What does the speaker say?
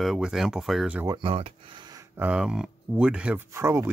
with amplifiers or whatnot, would have probably